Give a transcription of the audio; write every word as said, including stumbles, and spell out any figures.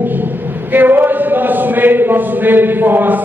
Porque hoje nosso meio, nosso meio de informação.